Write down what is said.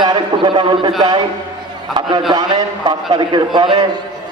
আরেকটু কথা বলতে চাই। আপনারা জানেন 5 তারিখের পরে।